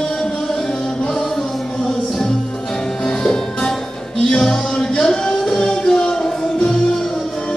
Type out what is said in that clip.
Bağlanmasın. Yar gelene kaldı.